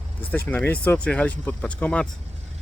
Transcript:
Jesteśmy na miejscu, przyjechaliśmy pod paczkomat.